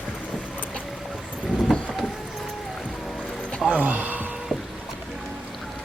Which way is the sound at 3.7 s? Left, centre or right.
Right.